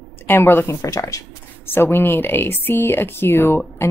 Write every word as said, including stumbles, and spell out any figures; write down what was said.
And we're looking for charge. So we need a C, a Q, an